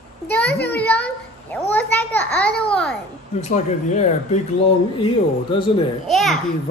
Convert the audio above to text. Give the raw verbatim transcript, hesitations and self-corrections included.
The one's so long, it was like the other one. Looks like a, yeah, big long eel, doesn't it? Yeah.